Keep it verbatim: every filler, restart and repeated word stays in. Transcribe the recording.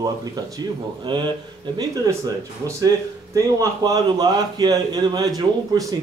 Aplicativo é, é bem interessante. Você tem um aquário lá que é, ele mede um por cinquenta.